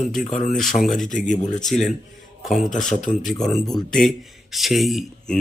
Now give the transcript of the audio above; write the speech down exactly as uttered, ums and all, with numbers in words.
স্বতন্ত্রীকরণের সংজ্ঞা দিতে গিয়ে বলেছিলেন, ক্ষমতা স্বতন্ত্রীকরণ বলতে সেই।